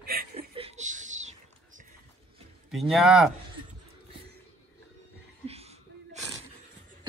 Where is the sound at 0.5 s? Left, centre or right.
Right.